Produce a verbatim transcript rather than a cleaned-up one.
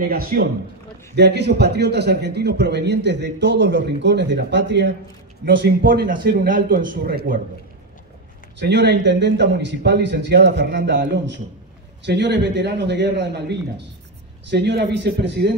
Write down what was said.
Negación de aquellos patriotas argentinos provenientes de todos los rincones de la patria nos imponen hacer un alto en su recuerdo. Señora Intendenta Municipal licenciada Fernanda Alonso, señores veteranos de Guerra de Malvinas, señora Vicepresidenta.